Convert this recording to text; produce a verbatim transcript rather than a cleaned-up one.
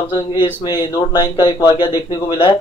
इसमें note nine का एक वाकया देखने को मिला है।